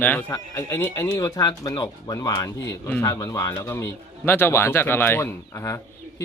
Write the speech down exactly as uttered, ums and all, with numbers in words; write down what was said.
นะ รสชาติไอ้ไอ้นี่ไอ้นี่รสชาติมันออกหวานหวานๆพี่รสชาติหวานหวานๆแล้วก็มี น่าจะหวานจากอะไร น้ำซุปเข้มข้นอ่ะฮะ